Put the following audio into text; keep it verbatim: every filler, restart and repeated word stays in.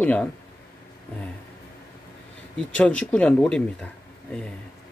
년, 예. 이천십구 년 롤입니다. 예.